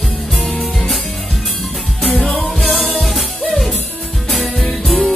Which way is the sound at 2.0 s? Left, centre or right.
Centre.